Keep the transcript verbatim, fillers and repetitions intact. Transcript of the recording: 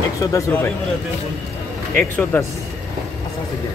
एक सौ दस रुपये, एक सौ दस।